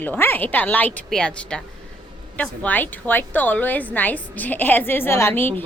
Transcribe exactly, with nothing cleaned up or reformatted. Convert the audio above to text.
হ্যাঁ, এটা লাইট পেঁয়াজটা, এটা হোয়াইট। হোয়াইট তো always nice, as usual. আমি।